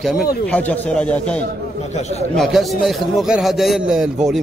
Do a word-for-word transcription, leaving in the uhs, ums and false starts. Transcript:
كامل، حاجة قصيرة عليها كاين؟ ما كاش. ما كاش، ما يخدموا غير هدايا ال volume.